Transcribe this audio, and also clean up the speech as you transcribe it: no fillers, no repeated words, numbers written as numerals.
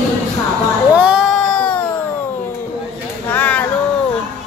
โอ้ ลูก